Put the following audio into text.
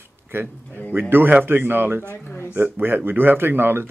Okay? We do have to acknowledge that we do have to acknowledge.